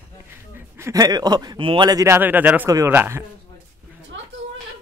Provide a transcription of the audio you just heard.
ও মোবাইলে যেটা আছে ওটা জেরক্স কপি ওরা।